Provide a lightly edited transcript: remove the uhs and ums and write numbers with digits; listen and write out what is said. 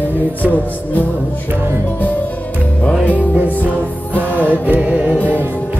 ניצוץ נושן, האם בסוף הדרך?